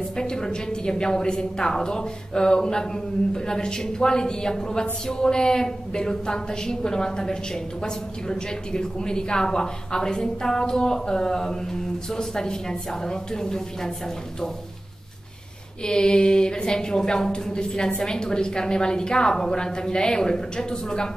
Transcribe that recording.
Rispetto ai progetti che abbiamo presentato, una percentuale di approvazione dell'85-90%, quasi tutti i progetti che il Comune di Capua ha presentato sono stati finanziati, hanno ottenuto un finanziamento. E, per esempio, abbiamo ottenuto il finanziamento per il Carnevale di Capua, 40.000 euro, il progetto Solo